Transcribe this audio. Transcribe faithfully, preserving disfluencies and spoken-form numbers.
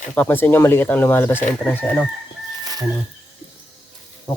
Napapansin nyo, maliit ang lumalabas sa entrance ano. Ano.